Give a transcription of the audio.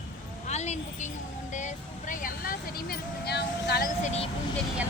Online booking உண்டு. சூப்பராக எல்லா செடியுமே இருக்குதுங்க. உங்களுக்கு அழகு செடி, பூஞ்செடி.